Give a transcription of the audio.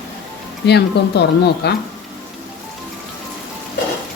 ഇനി നമുക്കൊന്ന് തുറന്ന് നോക്കാം.